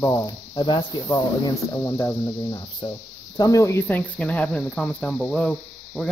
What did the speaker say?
A basketball against a 1,000 degree knife. So tell me what you think is going to happen in the comments down below.